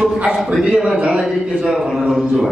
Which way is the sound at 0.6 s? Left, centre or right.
Right.